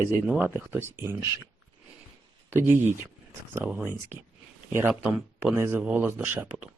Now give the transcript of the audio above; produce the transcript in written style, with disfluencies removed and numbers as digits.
Хазяйнувати хтось інший. Тоді їдь, сказав Оглинський і раптом понизив голос до шепоту.